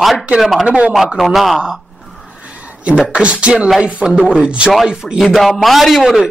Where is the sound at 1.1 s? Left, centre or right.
Centre.